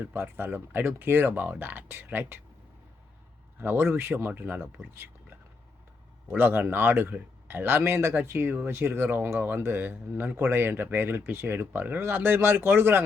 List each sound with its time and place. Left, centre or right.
0.0 s speech: right
3.6 s speech: right
6.3 s speech: right